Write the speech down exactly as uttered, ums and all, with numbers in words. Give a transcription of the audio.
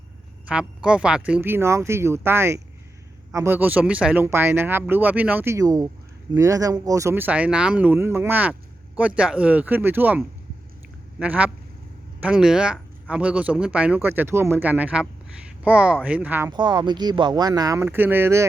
ครับ ก็ฝากถึงพี่น้องที่อยู่ใต้ อำเภอโกสุมพิสัยลงไปนะครับ หรือว่าพี่น้องที่อยู่เหนือทางโกสุมพิสัยน้ำหนุนมาก ๆ ก็จะเอ่อขึ้นไปท่วม นะครับ ทางเหนืออำเภอโกสุมขึ้นไปนู้นก็จะท่วมเหมือนกันนะครับ พ่อเห็นถามพ่อเมื่อกี้บอกว่าน้ำมันขึ้นเรื่อยๆ